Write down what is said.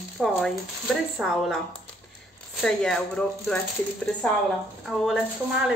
Poi bresaola, 6 euro, 2 etti di bresaola. Avevo letto male,